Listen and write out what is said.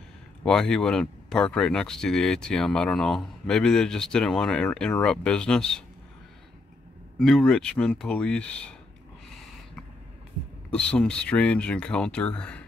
Why he wouldn't park right next to the ATM, I don't know. Maybe they just didn't want to interrupt business. New Richmond Police. Some strange encounter.